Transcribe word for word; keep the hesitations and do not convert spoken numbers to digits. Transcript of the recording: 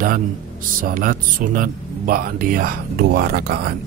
Dan salat sunat ba'diyah dua rakaat.